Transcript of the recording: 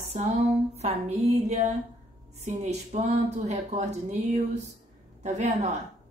Ação, Família, Cine Espanto, Record News, tá vendo, ó?